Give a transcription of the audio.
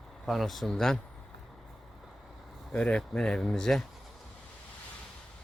Panosundan öğretmen evimize.